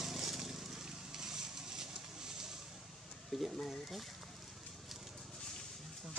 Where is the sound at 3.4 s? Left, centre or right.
Centre.